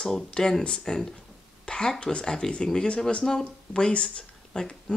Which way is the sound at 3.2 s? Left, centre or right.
Left.